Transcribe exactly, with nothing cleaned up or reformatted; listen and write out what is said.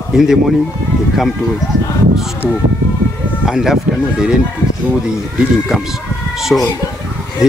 In the morning, they come to school, and afternoon they learn through the reading camps. So.